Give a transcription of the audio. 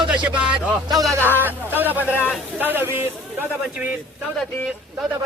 1405, 1410, 1415, 1420, 1425, 1430, 14.